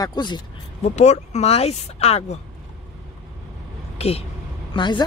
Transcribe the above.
Tá cozido. Vou pôr mais água. Aqui, mais